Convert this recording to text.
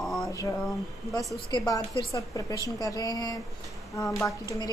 और बस उसके बाद फिर सब प्रिपरेशन कर रहे हैं। बाकी जो मेरे